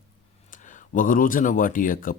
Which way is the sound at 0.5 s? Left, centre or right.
Left.